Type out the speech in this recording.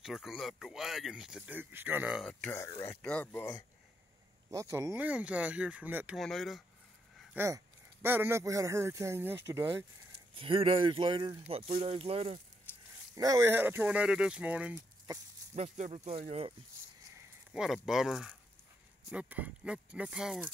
Circle up the wagons, the Duke's gonna attack right there, boy. Lots of limbs out here from that tornado. Yeah, bad enough we had a hurricane yesterday. 2 days later, what, 3 days later? Now we had a tornado this morning. Messed everything up. What a bummer. No power.